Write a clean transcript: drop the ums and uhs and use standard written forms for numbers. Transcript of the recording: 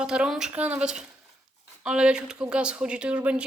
Ta rączka nawet, ale leciutko gaz chodzi, to już będzie.